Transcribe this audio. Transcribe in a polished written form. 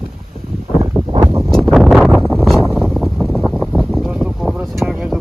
दोस्तों cobra snack है जो।